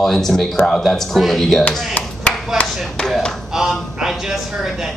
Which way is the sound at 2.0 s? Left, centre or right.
Left.